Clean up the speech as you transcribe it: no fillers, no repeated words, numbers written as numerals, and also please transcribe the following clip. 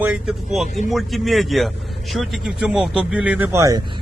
Магнітофон, і мультимедіа. Що тільки в цьому автомобілі немає.